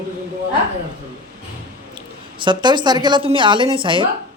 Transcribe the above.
हा? 27 तारखेला तुम्ही आले नाही साहेब. मग?